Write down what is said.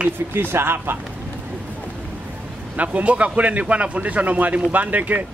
Nifikisha hapa. Nakumbuka kule nilikuwa nafundishwa na Mwalimu Bandeke.